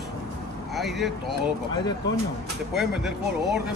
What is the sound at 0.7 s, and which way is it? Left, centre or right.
Speech, centre.